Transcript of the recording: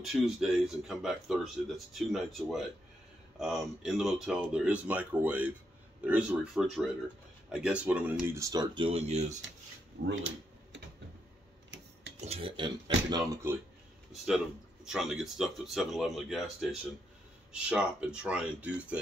Tuesdays and come back Thursday. That's 2 nights away. In the motel, there is microwave. There is a refrigerator. I guess what I'm going to need to start doing is really and economically, instead of trying to get stuff at 7-Eleven or gas station, shop and try and do things.